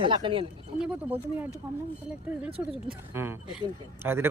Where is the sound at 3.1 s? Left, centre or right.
Centre.